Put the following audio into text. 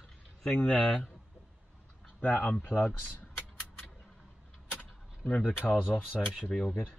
Thing there, that unplugs. Remember the car's off, so it should be all good.